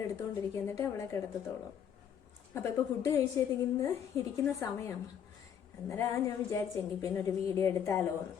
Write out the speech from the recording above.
എടുത്തുകൊണ്ടിരിക്കുക, എന്നിട്ട് അവളെ കിടത്തത്തോളൂ. അപ്പോൾ ഇപ്പോൾ ഫുഡ് കഴിച്ചിട്ട് ഇന്ന് ഇരിക്കുന്ന സമയമാണ്. അന്നേരം ഞാൻ വിചാരിച്ചെങ്കിൽ പിന്നെ ഒരു വീഡിയോ എടുത്താലോ എന്ന്.